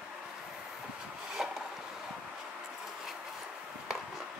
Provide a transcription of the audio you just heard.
(no speech)